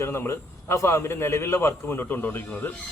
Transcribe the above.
നമ്മൾ ആ ഫാമിന്റെ നിലവിലുള്ള വർക്ക് മുന്നോട്ട് കൊണ്ടുകൊണ്ടിരിക്കുന്നത്.